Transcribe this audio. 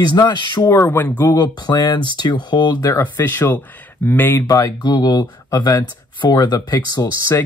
He's not sure when Google plans to hold their official Made by Google event for the Pixel 6.